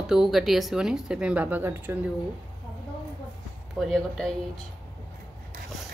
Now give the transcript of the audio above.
ମୋତେ ଓଉ କାଟି ଆସିବନି, ସେଥିପାଇଁ ବାବା କାଟୁଛନ୍ତି ଓଉ। ପରିବା କଟା ହେଇଯାଇଛି।